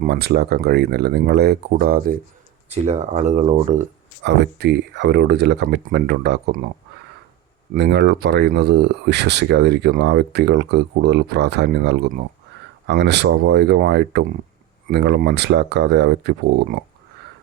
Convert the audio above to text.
മനസ്സിലാക്കാൻ കഴിയുന്നില്ല. നിങ്ങളെ കൂടാതെ ചില ആളുകളോട് ആ വ്യക്തി അവരോട് ചില കമ്മിറ്റ്മെൻ്റ് ഉണ്ടാക്കുന്നു. നിങ്ങൾ പറയുന്നത് വിശ്വസിക്കാതിരിക്കുന്നു. ആ വ്യക്തികൾക്ക് കൂടുതൽ പ്രാധാന്യം നൽകുന്നു. അങ്ങനെ സ്വാഭാവികമായിട്ടും നിങ്ങൾ മനസ്സിലാക്കാതെ ആ വ്യക്തി പോകുന്നു.